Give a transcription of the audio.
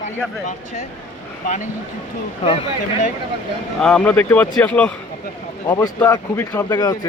আমরা দেখতে পাচ্ছি আসলে অবস্থা খুবই খারাপ দেখা যাচ্ছে।